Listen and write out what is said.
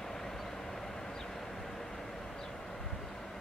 (no speech)